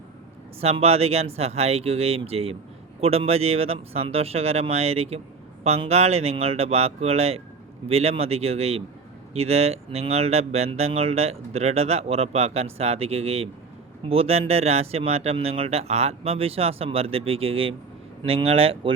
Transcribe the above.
സമ്പാദിക്കാൻ സഹായിക്കുകയും ചെയ്യും. കുടുംബജീവിതം സന്തോഷകരമായിരിക്കും. പങ്കാളി നിങ്ങളുടെ വാക്കുകളെ വിലമതിക്കുകയും ഇത് നിങ്ങളുടെ ബന്ധങ്ങളുടെ ദൃഢത ഉറപ്പാക്കാൻ സാധിക്കുകയും ബുധന്റെ രാശിമാറ്റം നിങ്ങളുടെ ആത്മവിശ്വാസം വർദ്ധിപ്പിക്കുകയും നിങ്ങളെ.